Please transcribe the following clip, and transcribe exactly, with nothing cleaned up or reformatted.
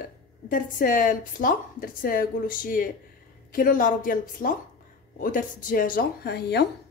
درت البصله، درت قولوا شي كيلو لاروب ديال البصله، ودرت الدجاجة ها هي.